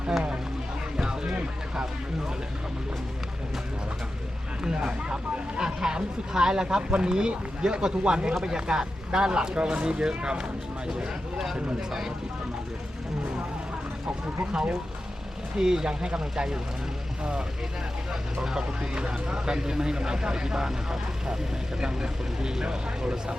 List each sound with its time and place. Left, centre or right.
0.9 s music: centre
4.6 s speech: centre
11.9 s speech: centre
15.5 s speech: centre
18.4 s speech: centre